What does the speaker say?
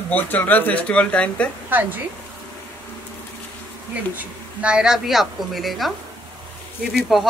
बहुत चल रहा है फेस्टिवल टाइम पे। हाँ जी, ये लीजिए, नायरा भी आपको मिलेगा। ये भी बहुत।